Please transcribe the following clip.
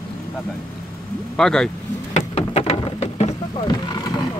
Pagaj. Pagaj. Spokojnie.